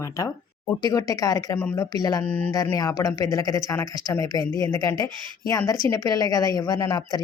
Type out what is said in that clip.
ఉట్టికొట్టే కార్యక్రమంలో పిల్లలందరినీ ఆపడం పెద్దలకైతే చాలా కష్టమైపోయింది. ఎందుకంటే ఇక అందరు చిన్నపిల్లలే కదా, ఎవరినైనా ఆపుతారు.